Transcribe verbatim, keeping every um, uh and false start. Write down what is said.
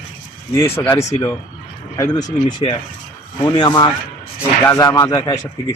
নিজস্ব গাড়ি ছিল, একজনের সঙ্গে মিশে উনি আমার এই গাঁজা মাজা খায় সব থেকে।